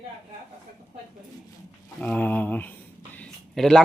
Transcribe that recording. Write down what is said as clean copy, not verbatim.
এটা।